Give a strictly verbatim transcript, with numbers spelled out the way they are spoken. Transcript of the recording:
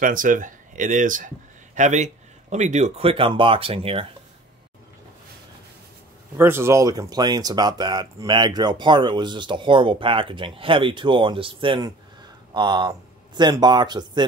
Expensive. It is heavy. Let me do a quick unboxing here. Versus all the complaints about that mag drill, part of it was just a horrible packaging, heavy tool and just thin, uh, thin box with thin